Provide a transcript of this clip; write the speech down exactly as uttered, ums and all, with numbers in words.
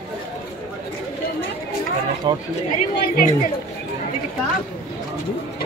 Shorts.